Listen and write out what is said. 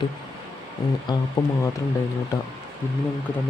App മാത്രം ഉണ്ടായിരുന്നു കേട്ടോ. പിന്നെ ഞങ്ങൾക്ക് തന്ന.